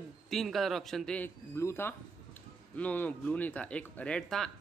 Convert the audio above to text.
3 colour option थे, एक blue था, नो ब्लू नहीं था, एक रेड था।